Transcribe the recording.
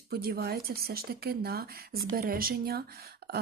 Сподівається все ж таки на збереження.